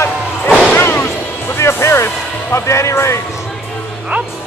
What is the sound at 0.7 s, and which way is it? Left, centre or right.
Music, left.